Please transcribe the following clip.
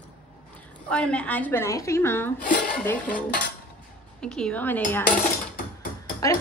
और मैं आज बनाई कीमा, देखो कीमा बनाई आज। और।